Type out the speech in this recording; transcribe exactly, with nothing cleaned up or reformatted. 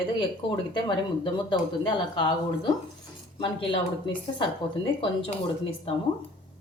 ఎక్కువ ఉడికితే మరి ముద్ద ముద్ద అవుతుంది, అలా కాకూడదు. మనకి ఇలా ఉడికినిస్తే సరిపోతుంది. కొంచెం ఉడికినిస్తాము.